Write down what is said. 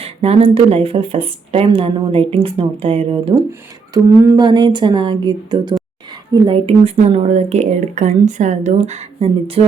ನಾನಂತೂ ಲೈಫಲ್ಲಿ first time ನಾನು ಲೈಟಿಂಗ್ಸ್ ನೋಡ್ತಾ ಇರೋದು. ತುಂಬಾ ಚೆನ್ನಾಗಿತ್ತು. ಈ ಲೈಟಿಂಗ್ಸ್ನ ನೋಡೋದಕ್ಕೆ ಎರಡು ಕಣ್ಣು ಸಾಲದು. ನಾನು ನಿಜ.